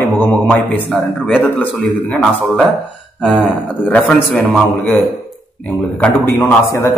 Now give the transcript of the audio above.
முகமுகமாய் பேசினார் என்று வேதத்துல சொல்லியிருக்குதுங்க. நான் சொல்ல, அதுக்கு ரெஃபரன்ஸ் வேணுமா உங்களுக்கு? உங்களுக்கு கண்டுபிடிக்கணும்னு ஆசையாக இருந்தால்.